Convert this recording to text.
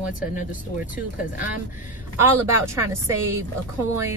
To another store too, because I'm all about trying to save a coin.